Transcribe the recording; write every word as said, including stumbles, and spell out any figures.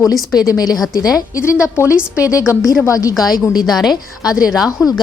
Police ಪೇದೆ ಮೇಲೆ ಹತ್ತಿದೆ. ಇದರಿಂದ ಪೊಲೀಸ್ ಪೇದೆ ಗಂಭೀರವಾಗಿ ಗಾಯಗೊಂಡಿದ್ದಾರೆ. ಆದರೆ ರಾಹುಲ್.